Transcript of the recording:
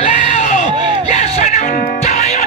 Leo Yesu anaondoa.